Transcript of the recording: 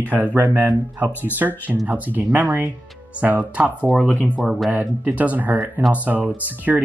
Because Red Mem helps you search and helps you gain memory. So top 4, looking for a red, it doesn't hurt. And also it's security.